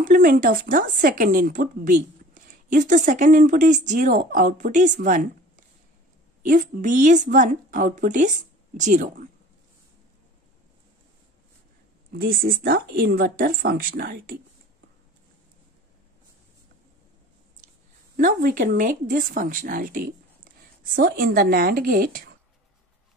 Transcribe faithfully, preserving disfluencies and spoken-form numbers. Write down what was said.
Complement of the second input B. If the second input is zero, output is one. If B is one, output is zero. This is the inverter functionality. Now we can make this functionality. So in the NAND gate,